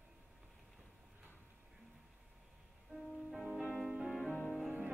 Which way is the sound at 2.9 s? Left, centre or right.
Centre.